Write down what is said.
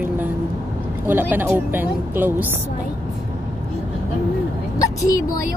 Wala pa na open, close pa. Boy.